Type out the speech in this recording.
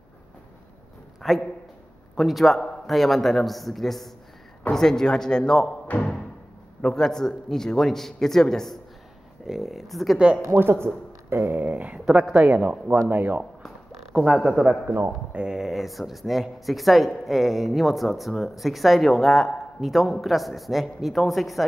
はい、こんにちは。タイヤマン平の鈴木です。2018年の6月25日月曜日です。続けてもう一つ、トラックタイヤのご案内を。小型トラックの、そうですね、積載、荷物を積む積載量が2トンクラスですね。2トン積載。